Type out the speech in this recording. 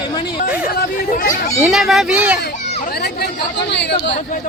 હિના ભાભી.